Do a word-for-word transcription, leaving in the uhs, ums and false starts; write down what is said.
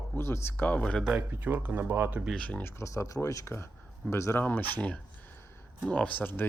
Кузов цікаво, виглядає як п'ятерка, набагато більше, ніж проста троєчка, безрамочні. Ну, а в.